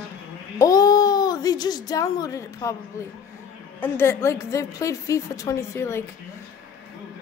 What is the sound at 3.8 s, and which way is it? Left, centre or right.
A child's voice, centre.